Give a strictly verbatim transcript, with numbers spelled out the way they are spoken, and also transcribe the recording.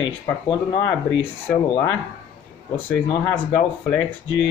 Gente, para quando não abrir esse celular, vocês não rasgar o flex de.